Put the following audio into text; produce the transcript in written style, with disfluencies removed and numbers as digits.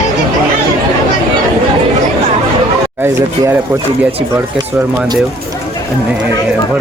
Guys, અત્યારે પહોંચી ગયા છીએ ભડકેશ્વર મહાદેવ અને.